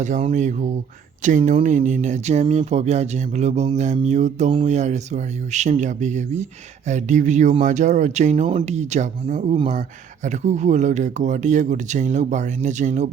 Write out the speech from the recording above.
ကြောင်းတွေကိုကြိမ်နှုန်းတွေအနေနဲ့အကြမ်းဖျင်းဖော်ပြခြင်းဘယ်လိုပုံစံမျိုးသုံးလို့ရတယ်ဆိုတာတွေကိုရှင်းပြပေးခဲ့ပြီ။အဲဒီဗီဒီယိုမှာကျတော့ကြိမ်နှုန်းအတိအကျပေါ့နော်ဥပမာတခုခုလုပ်တဲ့ကိုကတရက်ကိုတစ်ကြိမ်လုပ်ပါတယ်နှစ်ကြိမ်လုပ်။